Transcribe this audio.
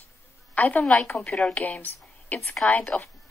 I don't like computer games. It's kind of